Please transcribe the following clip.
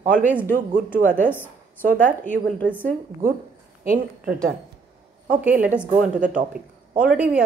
Always do good to others so that you will receive good in return. Okay, let us go into the topic. Already we